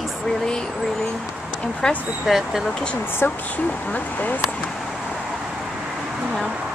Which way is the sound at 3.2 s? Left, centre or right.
Left.